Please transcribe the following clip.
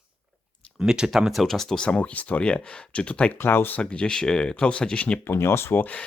My czytamy cały czas tą samą historię, czy tutaj Klausa gdzieś nie poniosło.